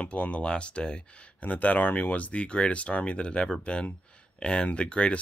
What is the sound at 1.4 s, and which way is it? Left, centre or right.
Speech, left.